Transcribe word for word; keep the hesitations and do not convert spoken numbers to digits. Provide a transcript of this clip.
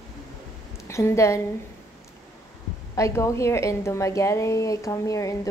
And then I go here in Dumaguete. I come here in.